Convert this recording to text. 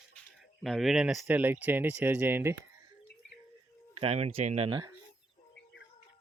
నా వీడియో నచ్చితే లైక్ చేయండి, షేర్ చేయండి, కామెంట్ చేయండి అన్న.